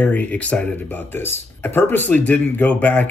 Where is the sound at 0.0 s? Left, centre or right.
Centre.